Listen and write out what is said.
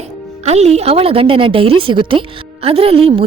ಅಲ್ಲಿ ಅವಳ ಗಂಡನ ಡೈರಿ ಸಿಗುತ್ತೆ. ಅದರಲ್ಲಿ.